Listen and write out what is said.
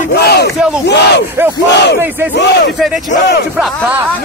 No seu lugar. Eu falo três vezes, é diferente da ponte pra cá.